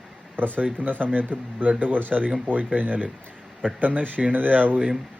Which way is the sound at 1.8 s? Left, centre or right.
Right.